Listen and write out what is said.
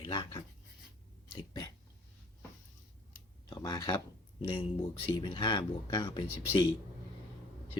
ล่างครับ เลข8ต่อมาครับ1บวก4เป็น5บวก9เป็น14